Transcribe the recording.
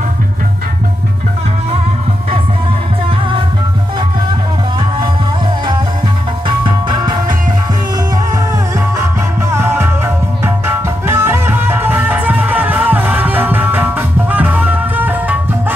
(no speech)